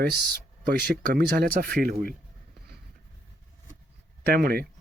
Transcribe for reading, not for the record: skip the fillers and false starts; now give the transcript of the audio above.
पैसे कमी झाल्याचा फील होईल. त्यामुळे.